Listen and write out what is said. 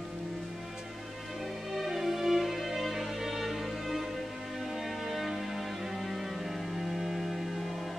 (no speech)